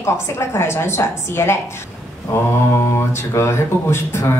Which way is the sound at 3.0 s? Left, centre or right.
Left.